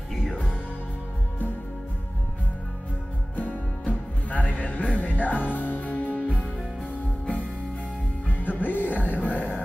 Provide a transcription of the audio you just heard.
Here. Not even room enough to be anywhere.